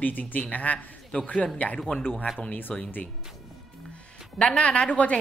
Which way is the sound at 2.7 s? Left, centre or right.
Centre.